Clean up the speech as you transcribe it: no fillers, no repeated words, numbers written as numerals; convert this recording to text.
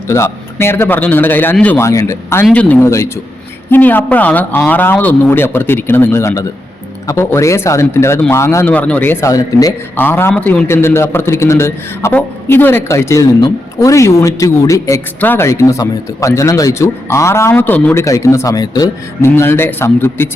നേരത്തെ പറഞ്ഞു, നിങ്ങളുടെ കയ്യിൽ 5 മാങ്ങയുണ്ട്, 5ഉം നിങ്ങൾ കഴിച്ചു. ഇനി അപ്പോഴാണ് ആറാമതൊന്നുകൂടി അപ്പുറത്തിരിക്കണത് നിങ്ങൾ കണ്ടത്. അപ്പോൾ ഒരേ സാധനത്തിന്റെ, അതായത് മാങ്ങ എന്ന് പറഞ്ഞ ഒരേ സാധനത്തിന്റെ ആറാമത്തെ യൂണിറ്റ് എന്തുണ്ട്? അപ്പുറത്തിരിക്കുന്നുണ്ട്. അപ്പോൾ ഇതുവരെ കഴിച്ചതിൽ നിന്നും ഒരു യൂണിറ്റ് കൂടി എക്സ്ട്രാ കഴിക്കുന്ന സമയത്ത്, 5 എണ്ണം കഴിച്ചു, ആറാമത്തെ ഒന്നുകൂടി കഴിക്കുന്ന സമയത്ത് നിങ്ങളുടെ സംതൃപ്തി.